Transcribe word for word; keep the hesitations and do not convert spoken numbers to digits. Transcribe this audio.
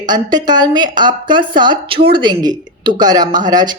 अंतकाल में आपका साथ छोड़ देंगे। तुकाराम महाराज।